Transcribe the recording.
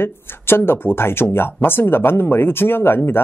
真的不太重要. 맞습니다. 맞는 말이에요. 이거 중요한 거 아닙니다.